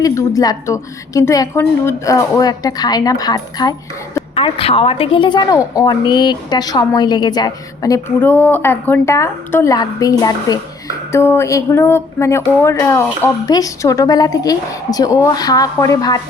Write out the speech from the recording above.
দুধ লাগতো, কিন্তু এখন দুধ ও একটা খায় না, ভাত খায়। আর খাওয়াতে গেলে জানো অনেকটা সময় লেগে যায়, মানে পুরো 1 ঘন্টা তো লাগবেই লাগবে। তো এগুলো মানে ওর অভ্যেস ছোটোবেলা থেকেই যে ও হাঁ করে ভাত।